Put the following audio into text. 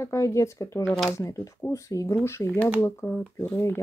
Такая детская, тоже разные тут вкусы. И груши, и яблоко, пюре,